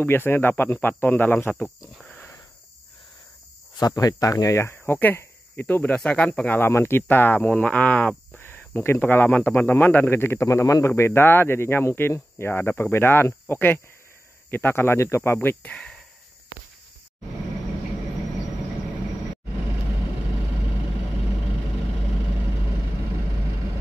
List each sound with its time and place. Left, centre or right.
0.0 s speech: left
2.0 s a sound: centre
3.7 s speech: left
4.8 s speech: left
6.7 s speech: left
7.4 s speech: centre
15.7 s a sound: centre